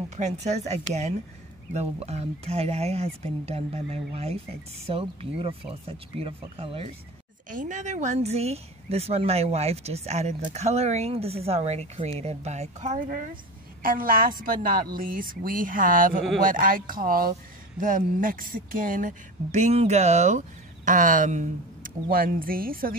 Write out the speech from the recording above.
Princess, again, the tie-dye has been done by my wife. It's so beautiful, such beautiful colors. Another onesie. This one my wife just added the coloring. This is already created by Carter's. And last but not least, we have what I call the Mexican bingo onesie. So